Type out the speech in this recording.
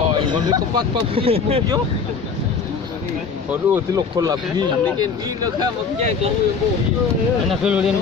Kon ko pak pak yo. Aduh, tilok kolap gi.